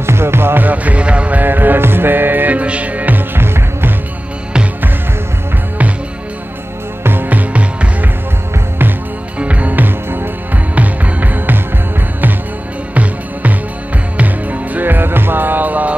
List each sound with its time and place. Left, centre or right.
0.0 s music: right
0.7 s music: right
1.4 s music: right
3.3 s music: right
7.0 s music: right
9.4 s music: right
12.9 s music: right